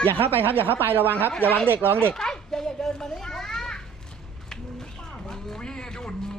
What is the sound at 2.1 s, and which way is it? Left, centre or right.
Children playing, centre.